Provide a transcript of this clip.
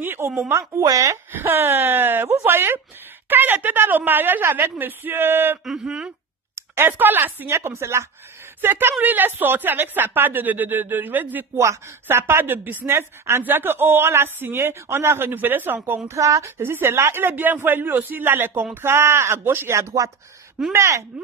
Au moment où, vous voyez, quand il était dans le mariage avec monsieur, est-ce qu'on l'a signé comme cela? C'est quand lui, il est sorti avec sa part je vais dire quoi, sa part de business, en disant que, oh, on l'a signé, on a renouvelé son contrat, ceci, c'est là. Il est bien vrai, lui aussi, il a les contrats à gauche et à droite. Mais,